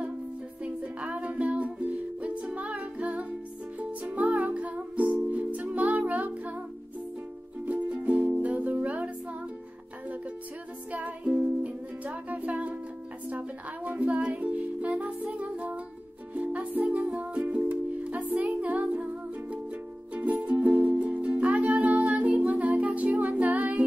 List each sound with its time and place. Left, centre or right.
0.7 s music: right
7.6 s music: right
10.9 s music: right
20.2 s music: right